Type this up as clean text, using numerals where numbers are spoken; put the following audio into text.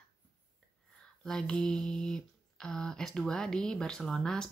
Lagi S2 di Barcelona.